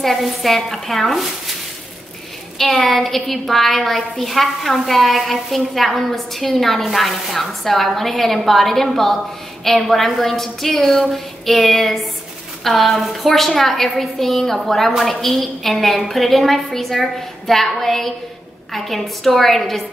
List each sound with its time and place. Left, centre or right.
0.0 s a woman's voice: centre
2.9 s a woman's voice: centre